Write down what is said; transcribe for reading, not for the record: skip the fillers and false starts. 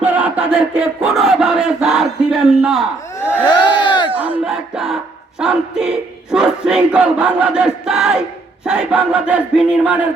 আপনারা তাদেরকে কোনোভাবে ছাড় দিবেন না। আমরা একটা শান্তি সুশৃঙ্খল বাংলাদেশ চাই, সেই বাংলাদেশ বিনির্মাণের।